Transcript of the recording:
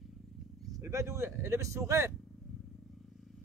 البدو لبسه غير.